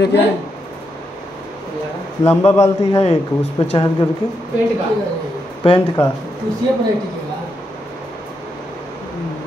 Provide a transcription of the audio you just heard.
क्या लंबा बाल्टी है एक, उस पर चढ़ करके। पेंट का। पेंट का। कुर्सिया पर नहीं टिकेगा।